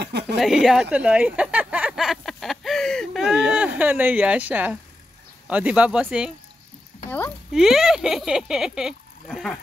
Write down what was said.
Nahiya tuloy. Nahiya siya. O, di ba, bossing? Ewan. Yeah!